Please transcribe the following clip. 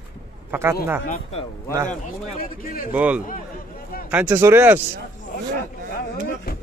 Faqat naqd. Naqd. Bo'ldi. Qancha so'rayapsiz?